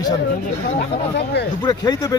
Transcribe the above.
দুপুরে খেয়েই তো।